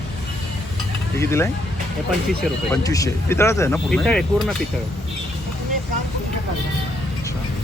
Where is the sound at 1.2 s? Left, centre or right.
Centre.